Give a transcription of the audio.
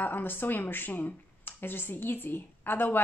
On the sewing machine. It's just easy. Otherwise,